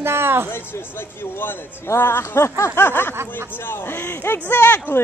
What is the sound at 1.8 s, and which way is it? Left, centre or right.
Speech, left.